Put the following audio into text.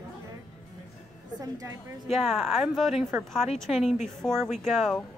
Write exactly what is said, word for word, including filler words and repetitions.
Some diapers. Yeah, I'm voting for potty training before we go.